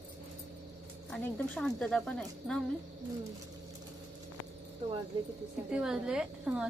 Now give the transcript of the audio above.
आणि एकदम शांतता पण आहे ना मम्मी? तो वाजले किती? किती वाजले?